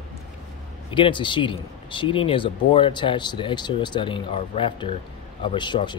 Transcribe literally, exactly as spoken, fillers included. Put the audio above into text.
We get into sheeting. Sheeting is a board attached to the exterior studding or rafter of a structure.